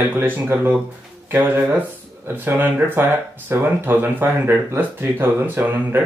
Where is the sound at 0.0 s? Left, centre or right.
Right.